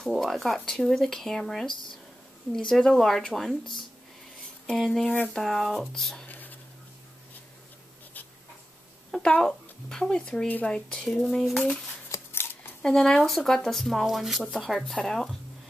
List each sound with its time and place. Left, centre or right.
0.1 s speech: centre
4.7 s speech: centre
6.2 s a sound: left
9.1 s a sound: centre
9.8 s speech: centre
12.3 s scissors: left
12.8 s speech: centre